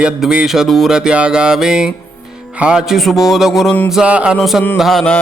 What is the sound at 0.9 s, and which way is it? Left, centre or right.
Mantra, centre.